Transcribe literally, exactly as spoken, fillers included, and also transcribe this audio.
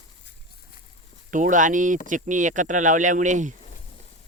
तूर आणि चिकणी एकत्र लावल्यामुळे.